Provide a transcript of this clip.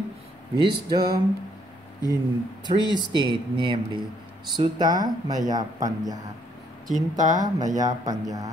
Wisdom in three states, namely Sutta Maya Panya, Cinta Maya Panya,